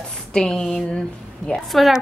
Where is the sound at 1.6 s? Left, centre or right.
Centre.